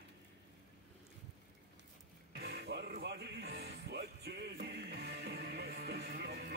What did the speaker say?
Порвались злодеи, мы.